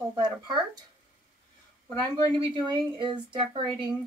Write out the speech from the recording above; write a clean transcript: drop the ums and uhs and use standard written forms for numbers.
Pull that apart. What I'm going to be doing is decorating.